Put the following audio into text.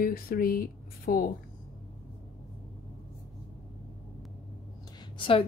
3, 4. So